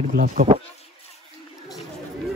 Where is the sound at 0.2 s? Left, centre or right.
Right.